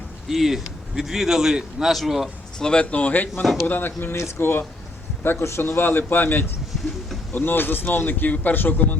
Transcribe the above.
І відвідали нашого славетного гетьмана Богдана Хмельницького. Також вшанували пам'ять одного з засновників і першого командира.